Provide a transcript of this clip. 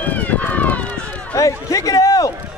Hey, kick it out!